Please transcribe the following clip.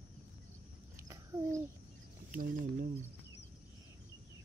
ໄດ້ໜ້ອຍໜຶ່ງ.